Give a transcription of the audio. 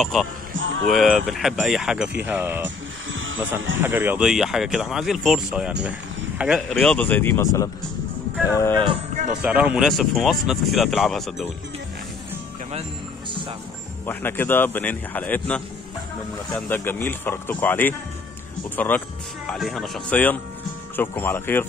وبنحب اي حاجة فيها مثلا حاجة رياضية، حاجة كده، إحنا عايزين فرصة يعني حاجة رياضة زي دي مثلا، لو سعرها مناسب في مصر ناس كتير هتلعبها صدقوني. يعني كمان نص ساعة. وإحنا كده بننهي حلقتنا من المكان ده الجميل، فرجتكم عليه واتفرجت عليه أنا شخصيا. اشوفكم على خير.